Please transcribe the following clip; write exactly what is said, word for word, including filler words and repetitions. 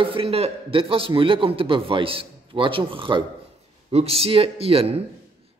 Vriende, dit was moeilik om te bewys. Watch hom gou. Hoek C een.